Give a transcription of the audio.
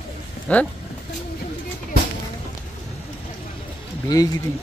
에? 메기도.